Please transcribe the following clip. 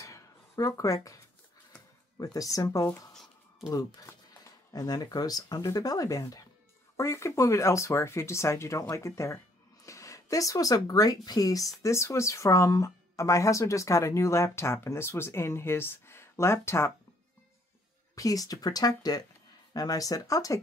Real quick with a simple loop, and then it goes under the belly band. Or you could move it elsewhere if you decide you don't like it there. This was a great piece. This was from, my husband just got a new laptop, and this was in his laptop piece to protect it. And I said, I'll take